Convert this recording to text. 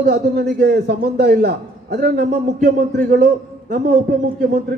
ಅದು ನನಗೆ ಸಂಬಂಧ ಇಲ್ಲ. ಆದರೆ ನಮ್ಮ ಮುಖ್ಯಮಂತ್ರಿಗಳು, ನಮ್ಮ ಉಪಮುಖ್ಯಮಂತ್ರಿಗಳು.